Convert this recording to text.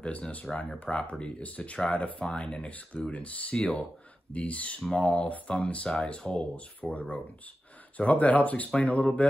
Business or on your property is to try to find and exclude and seal these small thumb-size holes for the rodents. So I hope that helps explain a little bit.